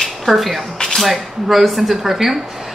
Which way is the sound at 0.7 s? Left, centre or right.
Centre.